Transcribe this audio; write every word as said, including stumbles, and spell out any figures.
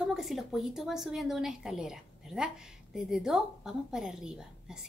Como que si los pollitos van subiendo una escalera, ¿verdad? Desde do vamos para arriba, así.